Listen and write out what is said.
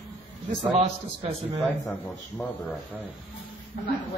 This is the last specimen. She thinks I'm going to smother, I think. I'm not gonna.